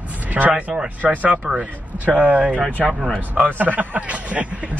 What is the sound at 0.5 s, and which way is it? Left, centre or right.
Speech, right.